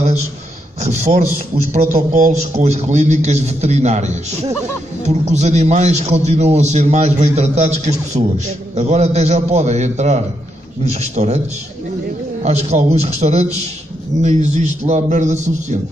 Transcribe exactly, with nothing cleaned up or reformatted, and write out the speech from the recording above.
Reforço os protocolos com as clínicas veterinárias, porque os animais continuam a ser mais bem tratados que as pessoas. Agora até já podem entrar nos restaurantes. Acho que alguns restaurantes nem existe lá merda suficiente.